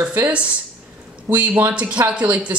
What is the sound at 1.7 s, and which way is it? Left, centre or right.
Speech, right.